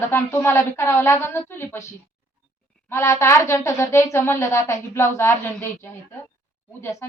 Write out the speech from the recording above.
काम तुम्हाला बी करावं लागेल ना चुलीपाशी. मला आता अर्जंट जर द्यायचं म्हणलं तर आता ही ब्लाऊज अर्जंट द्यायची आहे, तर उद्या.